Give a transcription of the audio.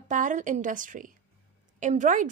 Apparel industry. Embroidery.